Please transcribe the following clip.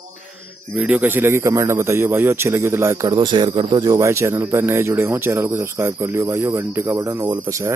Video कैसी लगी comment में बताइए भाइयों, अच्छी लगी तो लाइक कर दो, शेयर कर दो। जो भाई चैनल पर नए जुड़े हों चैनल को सब्सक्राइब कर लियो भाइयों, घंटे का बटन ऑल पर सेट।